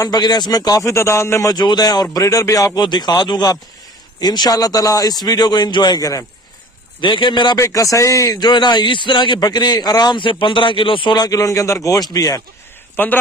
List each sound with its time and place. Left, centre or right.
0.0 s a man's voice: left
1.5 s a man's voice: left
2.8 s speech: left
5.9 s a man's voice: left
7.0 s a man's voice: left
7.5 s a man's voice: left
8.4 s speech: left
10.1 s speech: left
11.2 s a man's voice: left
12.9 s speech: left